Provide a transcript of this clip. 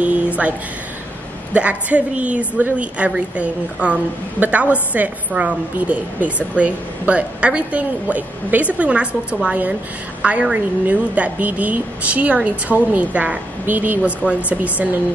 Like the activities, literally everything. But that was sent from BD basically. But everything, basically when I spoke to YN, I already knew that BD, she already told me that BD was going to be sending